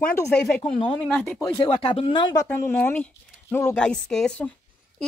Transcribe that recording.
Quando veio, veio com o nome, mas depois eu acabo não botando o nome no lugar, esqueço.